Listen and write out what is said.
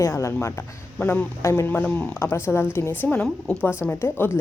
చేయాలన్నమాట. మనం, I mean, మనం ఆ ప్రసాదాలు తినేసి మనం ఉపవాసం అయితే వదిలే.